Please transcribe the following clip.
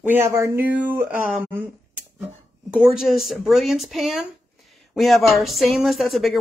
We have our new gorgeous Brilliance pan. We have our stainless, that's a bigger